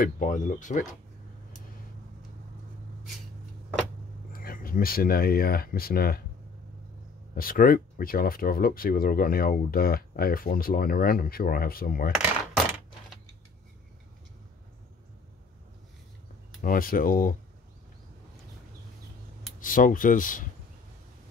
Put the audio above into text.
By the looks of it. It was missing a screw, which I'll have to have a look, see whether I've got any old AF1s lying around. I'm sure I have somewhere. Nice little Salters.